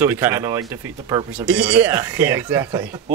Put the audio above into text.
So it kind of like defeat the purpose of doing it. Yeah, exactly.